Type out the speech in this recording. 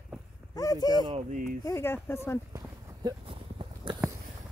That's it. All these. Here we go. This one.